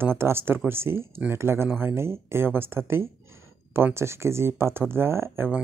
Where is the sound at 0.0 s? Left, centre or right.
Right.